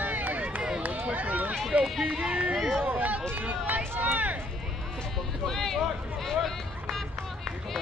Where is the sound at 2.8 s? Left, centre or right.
Right.